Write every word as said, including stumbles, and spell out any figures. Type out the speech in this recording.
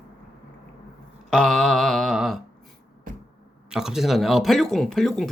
아, 아, 아, 아. 아, 갑자기 생각나네. 아, 팔육공, 팔육공.